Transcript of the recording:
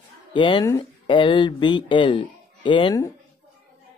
NLBL N.